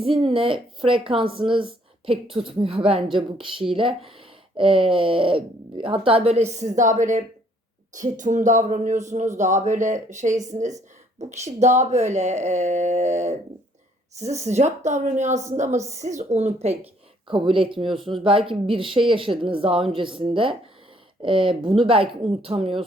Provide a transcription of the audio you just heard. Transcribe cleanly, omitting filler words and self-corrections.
Sizinle frekansınız pek tutmuyor bence bu kişiyle. Hatta böyle siz daha böyle ketum davranıyorsunuz, daha böyle şeysiniz. Bu kişi daha böyle size sıcak davranıyor aslında ama siz onu pek kabul etmiyorsunuz. Belki bir şey yaşadınız daha öncesinde. Bunu belki unutamıyorsunuz.